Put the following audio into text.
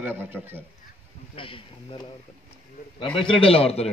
First ఒకసారి రమేష్ రెడ్డి ఎలా పడతారు?